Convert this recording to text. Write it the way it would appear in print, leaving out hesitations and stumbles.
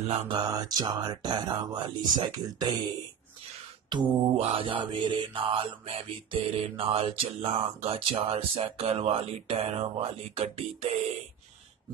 چلاں گا چار ٹائراں والی سائیکل تے۔ توں آ جا میرے نال، میں وی تیرے نال چلاں گا چار سائیکل والی ٹائراں والی گڈی تے۔